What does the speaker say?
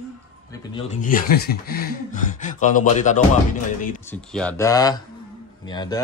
Ini pintunya ketinggian ini. Kalau untuk Barita doang ini nggak tinggi. Suci ada, ini ada.